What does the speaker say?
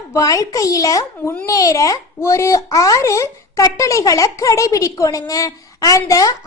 வாழ்க்கையில முன்னேற ஒரு 6 கட்டளைகளை கடைபிடிக்கணுங்க. அந்த